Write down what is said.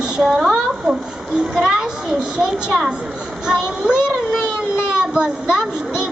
Щороку і краще щочас. Хай мирне небо завжди.